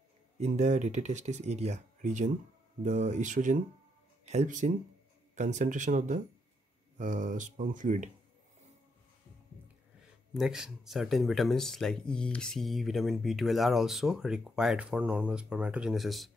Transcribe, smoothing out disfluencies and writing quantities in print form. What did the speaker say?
In the rete testis area region, the estrogen helps in concentration of the sperm fluid. Next, certain vitamins like E, C, vitamin B12 are also required for normal spermatogenesis.